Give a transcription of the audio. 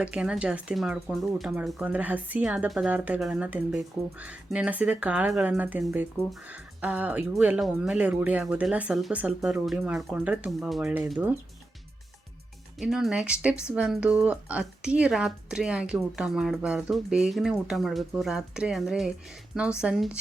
ಬಳಕೆನ ಜಾಸ್ತಿ ಮಾಡಿಕೊಂಡು ಊಟ ಮಾಡಬೇಕು. ಅಂದರೆ ಹಸಿಯಾದ ಪದಾರ್ಥಗಳನ್ನು ತಿನ್ನಬೇಕು, ನೆನೆಸಿದ ಕಾಳುಗಳನ್ನು ತಿನ್ನಬೇಕು. ಇವು ಎಲ್ಲ ಒಮ್ಮೆಲೆ ರೂಢಿ ಆಗೋದಿಲ್ಲ, ಸ್ವಲ್ಪ ಸ್ವಲ್ಪ ರೂಢಿ ಮಾಡಿಕೊಂಡ್ರೆ ತುಂಬ ಒಳ್ಳೆಯದು. ಇನ್ನು ನೆಕ್ಸ್ಟ್ ಟಿಪ್ಸ್ ಬಂದು, ಅತಿ ರಾತ್ರಿಯಾಗಿ ಊಟ ಮಾಡಬಾರ್ದು, ಬೇಗನೆ ಊಟ ಮಾಡಬೇಕು. ರಾತ್ರಿ ಅಂದರೆ ನಾವು ಸಂಜೆ.